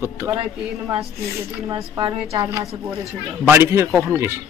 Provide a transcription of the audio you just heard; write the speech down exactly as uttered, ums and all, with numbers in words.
করতো? প্রায় তিন মাস থেকে, তিন মাস পার হয়ে চার মাসে পড়েছিল। বাড়ি থেকে কখন গেছে?